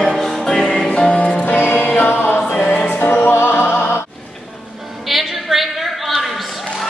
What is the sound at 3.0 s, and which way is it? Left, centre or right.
Music, left.